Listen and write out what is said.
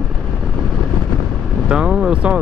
Então eu só